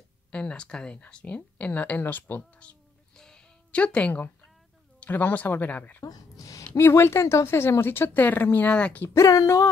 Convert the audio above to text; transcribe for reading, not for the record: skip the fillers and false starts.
En las cadenas, ¿bien? En los puntos. Yo tengo, lo vamos a volver a ver, ¿no? Mi vuelta entonces, hemos dicho, terminada aquí, pero no.